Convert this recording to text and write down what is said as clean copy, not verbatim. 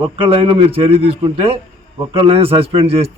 ఒక్కళ్ళైనా మీరు చర్య తీసుకుంటే, ఒక్కళ్ళైనా సస్పెండ్ చేస్తే.